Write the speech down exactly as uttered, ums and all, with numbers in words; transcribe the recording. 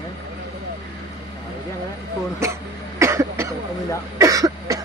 അങ്ങനെ പോണു, കുഴപ്പമൊന്നുമില്ല.